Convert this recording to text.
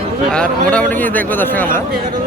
আর মোটামুটি কিন্তু দেখবো দর্শক আমরা।